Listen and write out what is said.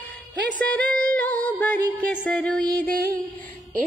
ಹೆಸರಲ್ಲೋ ಬರಿ ಕೆಸರು ಇದೆ.